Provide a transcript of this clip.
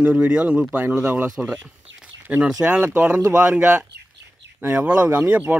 இன்னொரு வீடியோவில் உங்களுக்கு பயனுள்ளதாக அவ்வளோ சொல்கிறேன். என்னோடய சேனலை தொடர்ந்து பாருங்கள். நான் எவ்வளோ கம்மியாக போடுறேன்.